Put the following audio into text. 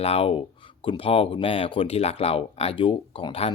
เราคุณพ่อคุณแม่คนที่รักเราอายุของท่าน